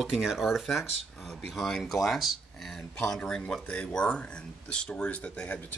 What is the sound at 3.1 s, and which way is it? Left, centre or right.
Speech, centre.